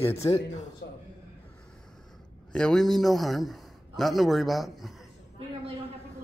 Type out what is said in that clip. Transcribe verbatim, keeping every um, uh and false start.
Gets it. Yeah, we mean no harm. Nothing to worry about. We normally don't have people.